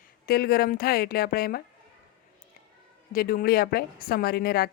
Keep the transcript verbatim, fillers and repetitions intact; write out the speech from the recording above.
તેલ ગરમ થાય એટલે આપણે એમાં જે ડુંગળી આપણે સમારીને રાખી.